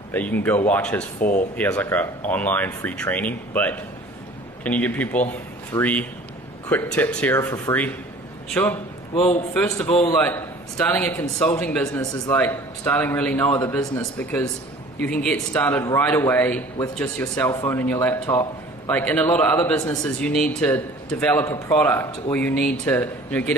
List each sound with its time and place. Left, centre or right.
0.1 s a man's voice: centre